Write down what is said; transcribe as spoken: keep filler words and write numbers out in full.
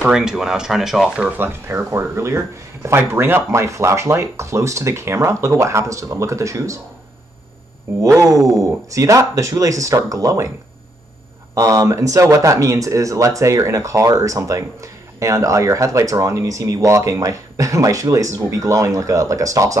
Referring to when I was trying to show off the reflective paracord earlier. If I bring up my flashlight close to the camera, look at what happens to them. Look at the shoes. Whoa! See that? The shoelaces start glowing. Um, and so what that means is, let's say you're in a car or something, and uh, your headlights are on and you see me walking, my, my shoelaces will be glowing like a, like a stop sign.